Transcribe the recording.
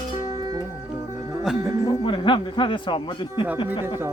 โอ้โดนแล้วเนาะ บ่ได้ทำได้ค่าจะสอบมาติ ครับมีแต่สอบ